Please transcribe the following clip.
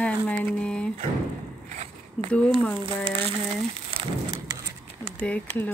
मैंने दो मंगवाया है, देख लो।